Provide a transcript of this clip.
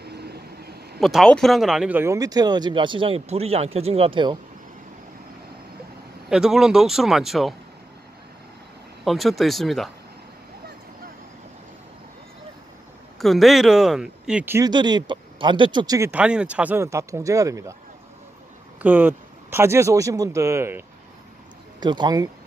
뭐 다 오픈한 건 아닙니다. 요 밑에는 지금 야시장이 불이 안 켜진 것 같아요. 애드블론도 억수로 많죠. 엄청 떠 있습니다. 그 내일은 이 길들이 반대쪽 저기 다니는 차선은 다 통제가 됩니다. 그 타지에서 오신 분들.